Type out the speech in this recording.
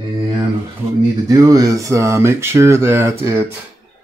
And what we need to do is make sure that it